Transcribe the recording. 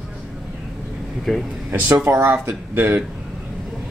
Okay. It's so far off the.